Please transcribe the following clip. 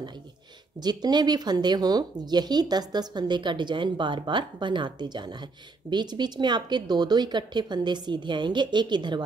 बनाइए। जितने भी फंदे हों यही 10-10 फंदे का डिजाइन बार बार बनाते जाना है। बीच बीच में आपके 2-2 इकट्ठे फंदे सीधे आएंगे, एक इधर।